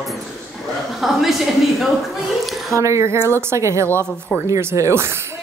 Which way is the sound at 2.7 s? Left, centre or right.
Right.